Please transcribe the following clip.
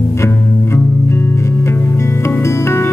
(no speech)